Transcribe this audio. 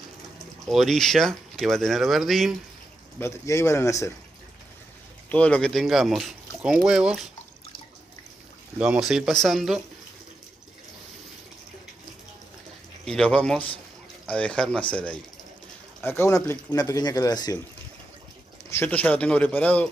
Orilla que va a tener verdín, y ahí van a nacer. Todo lo que tengamos con huevos lo vamos a ir pasando y los vamos a dejar nacer ahí. Acá una pequeña aclaración. Yo esto ya lo tengo preparado.